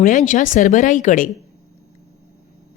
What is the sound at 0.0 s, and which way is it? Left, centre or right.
Speech, left.